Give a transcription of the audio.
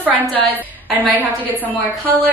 Front does. I might have to get some more color.